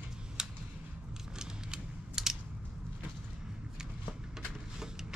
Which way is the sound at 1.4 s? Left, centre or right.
Centre.